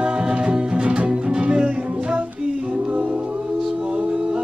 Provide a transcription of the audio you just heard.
Millions of people swarming.